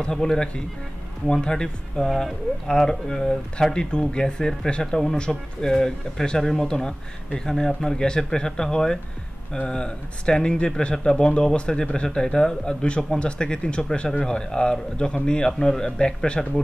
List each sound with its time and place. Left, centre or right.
0.0 s speech: centre